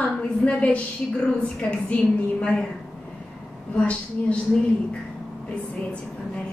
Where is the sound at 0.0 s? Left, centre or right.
Centre.